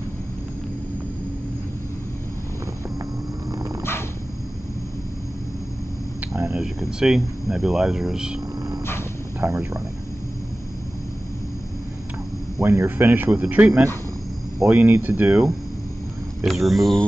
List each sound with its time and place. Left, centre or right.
6.5 s speech: centre
9.4 s speech: right
12.5 s speech: right
14.7 s speech: right
16.4 s speech: centre